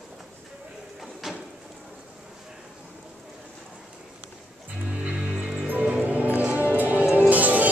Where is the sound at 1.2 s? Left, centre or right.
Centre.